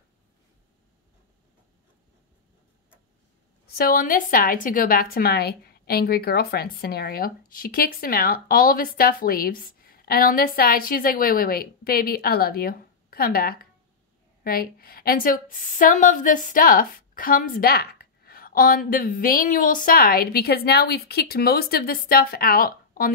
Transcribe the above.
So on this side, to go back to my angry girlfriend scenario, she kicks him out, all of his stuff leaves. And on this side, she's like, wait, wait, wait, baby, I love you. Come back, right? And so some of the stuff comes back on the venule side because now we've kicked most of the stuff out on